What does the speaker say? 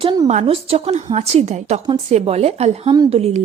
একজন মানুষ যখন হাঁচি দেয় তখন সে বলে আলহামদুলিল্লাহ।